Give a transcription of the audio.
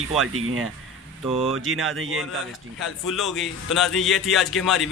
Quality की हैं। तो जी नाज़रीन, ये इनका विजिटिंग हेल्पफुल होगी। तो नाज़रीन, ये थी आज की हमारी।